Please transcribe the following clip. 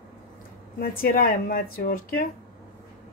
Натираем на терке.